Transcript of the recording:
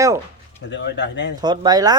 ว มันจะอ้อยได้แน่ ถอดใบละ